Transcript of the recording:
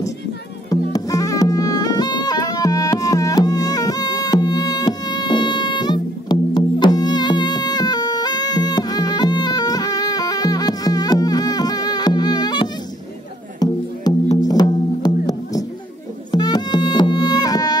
(no speech)